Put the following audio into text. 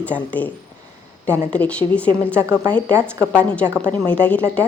चालते. त्यानंतर 120 mlचा कप आहे, त्याच कपाने ज्या कपाने मैदा घेतला त्या.